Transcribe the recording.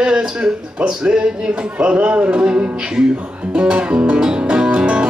Последний фонарный чих.